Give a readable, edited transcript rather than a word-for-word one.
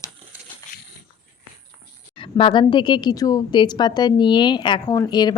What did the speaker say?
বাগান থেকে কিছু তেজপাতা নিয়ে এখন এর।